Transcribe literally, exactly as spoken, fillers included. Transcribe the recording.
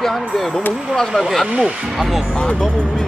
하는데 너무 흥분하지 말고 오케이. 안무. 안무. 너무 우리.